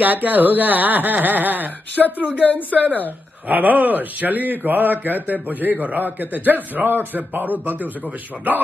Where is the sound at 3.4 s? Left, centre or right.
Right.